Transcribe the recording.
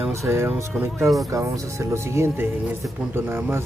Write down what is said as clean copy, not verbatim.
Hemos conectado. Acá vamos a hacer lo siguiente, en este punto nada más.